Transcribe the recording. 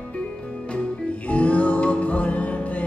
Jyderup, Holbæk.